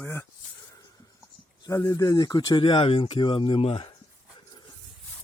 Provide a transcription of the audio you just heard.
Та ніде ні кучерявинки вам нема.